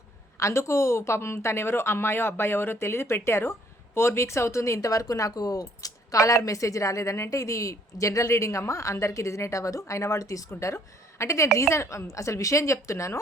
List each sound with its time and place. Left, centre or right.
0.3 s speech: left